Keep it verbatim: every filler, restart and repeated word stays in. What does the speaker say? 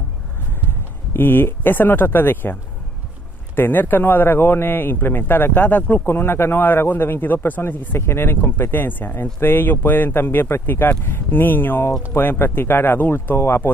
Y esa es nuestra estrategia. Tener canoa dragones, implementar a cada club con una canoa dragón de veintidós personas y que se generen competencias. Entre ellos pueden también practicar niños, pueden practicar adultos,